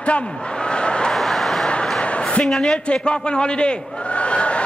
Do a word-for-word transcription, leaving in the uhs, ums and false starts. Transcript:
Thumb. Fingernail take off on holiday.